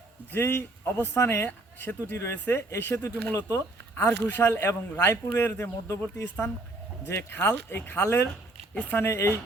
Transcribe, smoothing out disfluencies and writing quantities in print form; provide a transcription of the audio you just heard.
যেই অবস্থানে সেতুটি রয়েছে, এই সেতুটি মূলত আরঘোষাল এবং রায়পুরের যে মধ্যবর্তী স্থান, যে খাল, এই খালের স্থানে এই